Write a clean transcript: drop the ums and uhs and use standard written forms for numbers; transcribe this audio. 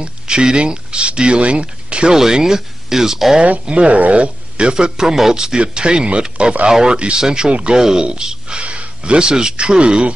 cheating, stealing, killing is all moral if it promotes the attainment of our essential goals. This is true.